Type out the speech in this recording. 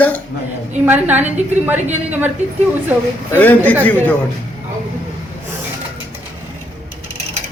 એ મારી નાની દીકરી મરી ગઈ ને મારી તિથિ ઉજવવી. એમ તિથિ ઉજવવાની.